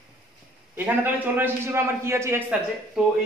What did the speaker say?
এখানে তাহলে চলরাশি হিসেবে আমার কি আছে? এক্স আছে। তো এই